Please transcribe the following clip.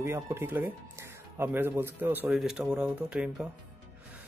भी आपको ठीक लगे आप मेरे से बोल सकते हो। सॉरी डिस्टर्ब हो रहा हो तो ट्रेन का।